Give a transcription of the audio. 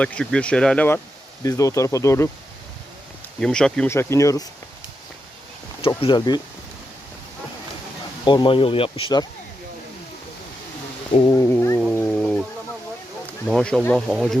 Küçük bir şelale var. Biz de o tarafa doğru yumuşak yumuşak iniyoruz. Çok güzel bir orman yolu yapmışlar. Oo. Maşallah ağacın.